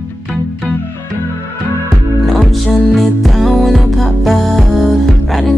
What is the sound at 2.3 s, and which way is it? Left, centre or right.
Music, centre.